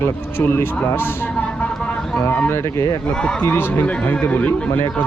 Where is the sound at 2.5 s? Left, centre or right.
Left.